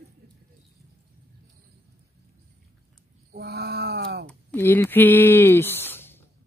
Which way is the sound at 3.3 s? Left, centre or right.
Right.